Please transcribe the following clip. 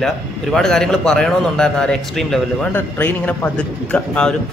ഒരുപാട് കാര്യങ്ങൾ പറയണമെന്നുണ്ടായിരുന്നു ആ ഒരു എക്സ്ട്രീം ലെവലിൽ. വേണ്ട, ട്രെയിൻ ഇങ്ങനെ പതുക്കെ ആ ഒരു